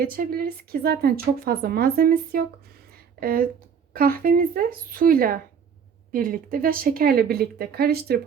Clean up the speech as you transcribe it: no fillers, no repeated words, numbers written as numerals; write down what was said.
Geçebiliriz ki zaten çok fazla malzemesi yok. Kahvemizi suyla birlikte ve şekerle birlikte karıştırıp.